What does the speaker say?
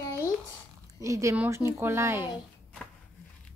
Aici? E de Moș Nicolae.